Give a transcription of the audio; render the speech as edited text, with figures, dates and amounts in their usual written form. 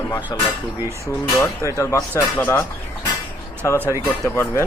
মাশাআল্লাহ খুবই সুন্দর। তো এটার বাচ্চা আপনারা ছাড়াছাড়ি করতে পারবেন।